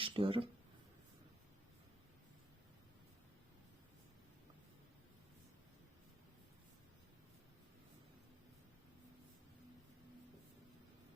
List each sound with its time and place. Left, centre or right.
0.0 s speech: centre